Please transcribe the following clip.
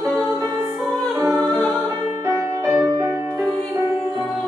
の空。銀の。